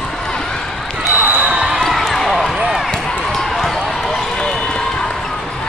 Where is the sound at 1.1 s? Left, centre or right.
Right.